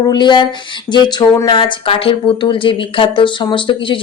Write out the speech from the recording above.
পুরুলিয়ার যে ছৌ নাচ, কাঠের পুতুল যে বিখ্যাত, সমস্ত কিছু।